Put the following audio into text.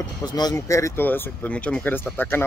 Pues no es mujer y todo eso, y pues muchas mujeres te atacan.